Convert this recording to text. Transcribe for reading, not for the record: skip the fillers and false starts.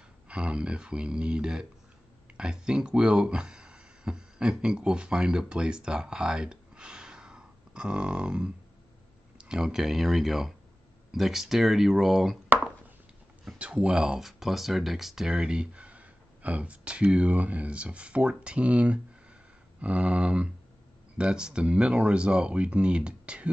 If we need it. I think we'll find a place to hide. Okay, here we go. Dexterity roll, 12, plus our dexterity of 2 is a 14. That's the middle result. We'd need 2.